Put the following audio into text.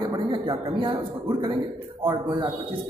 बढ़ेंगे, क्या कमियां हैं उसको दूर करेंगे और 2025।